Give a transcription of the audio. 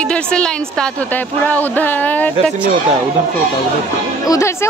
इधर से line start होता है पूरा उधर तक। नहीं होता है, उधर से होता है, उधर से।